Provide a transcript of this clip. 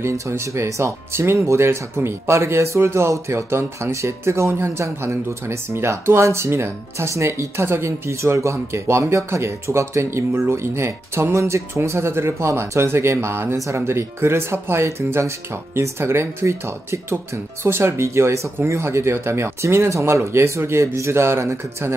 열린 전시회에서 지민 모델 작품이 빠르게 sold out 되었던 당시의 뜨거운 현장 반응도 전했습니다. 또한 지민은 자신의 이타적인 비주얼과 함께 완벽하게 조각된 인물로 인해 전문직 종사자들을 포함한 전세계 많은 사람들이 그를 삽화에 등장시켜 인스타그램, 트위터, 틱톡 등 소셜미디어에서 공유하게 되었다며 지민은 정말로 예술계의 뮤즈다라는 극찬을